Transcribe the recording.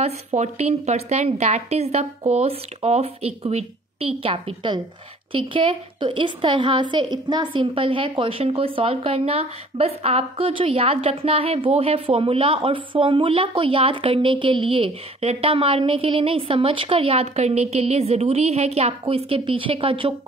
14% that is the cost of equity capital. ठीक है, तो इस तरह से इतना सिंपल है क्वेश्चन को सॉल्व करना। बस आपको जो याद रखना है वो है फॉर्मूला, और फॉर्मूला को याद करने के लिए, रट्टा मारने के लिए नहीं, समझ कर याद करने के लिए ज़रूरी है कि आपको इसके पीछे का जो